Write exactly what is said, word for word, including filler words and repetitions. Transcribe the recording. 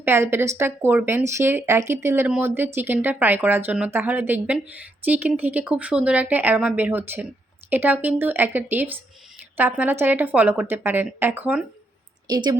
পেঁয়াজ বেরেস্তা করবেন সে একই তেলের মধ্যে চিকেনটা ফ্রাই করার জন্য, তাহলে দেখবেন চিকেন থেকে খুব সুন্দর একটা অ্যারোমা বের হচ্ছে। এটাও কিন্তু একটা টিপস, তো আপনারা চাইলে এটা ফলো করতে পারেন। এখন এই যে।